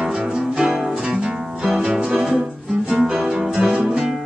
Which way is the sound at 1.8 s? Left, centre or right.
Right.